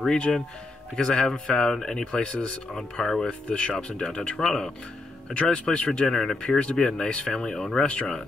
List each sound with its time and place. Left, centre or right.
0.0 s speech: centre
5.9 s speech: centre